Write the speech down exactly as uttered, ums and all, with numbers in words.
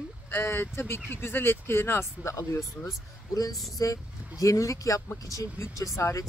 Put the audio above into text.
E, tabii ki güzel etkilerini aslında alıyorsunuz. Uranüs size yenilik yapmak için büyük cesaret.